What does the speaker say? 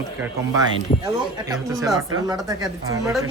Combined. এবং একটা উন্না আছে, উন্নাটা দেখা দিচ্ছি। উন্নাটা।